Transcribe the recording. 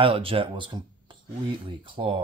Pilot jet was completely clogged.